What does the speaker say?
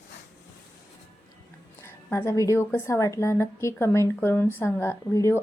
माझा व्हिडिओ कसा वाटला नक्की कमेंट करून सांगा. व्हिडिओ.